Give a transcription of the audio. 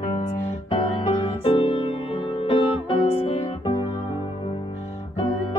Could my sing the whole speak now? Could